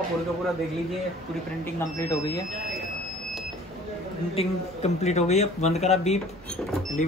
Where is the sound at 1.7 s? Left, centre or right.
Centre.